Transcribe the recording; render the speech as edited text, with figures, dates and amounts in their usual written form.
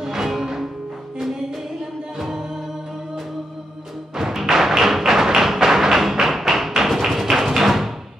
En el andar.